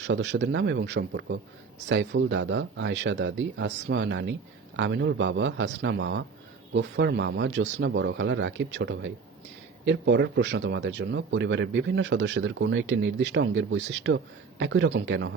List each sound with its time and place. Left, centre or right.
0.0 s speech: right